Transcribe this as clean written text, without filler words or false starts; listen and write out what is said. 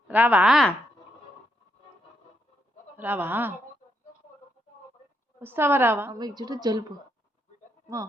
రావా? రావా? వస్తావా రావా? మీకు చూడు జలుబు.